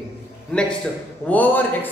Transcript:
Next, over.